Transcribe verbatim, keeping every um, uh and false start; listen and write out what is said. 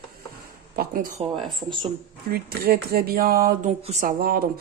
Par contre, elle fonctionne plus très très bien, donc ça va. Donc.